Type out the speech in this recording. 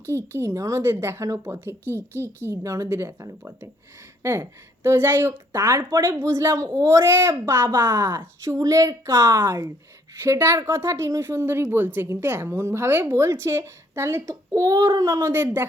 কি কি ননদের দেখানো পথে, কি কি কি ননদের দেখানো পথে। হ্যাঁ, তো যাই হোক, তারপরে বুঝলাম ওরে বাবা চুলের কার্ল, সেটার কথা টিনু সুন্দরী বলছে, কিন্তু এমনভাবে বলছে তাহলে তো ওর ননদের দেখা।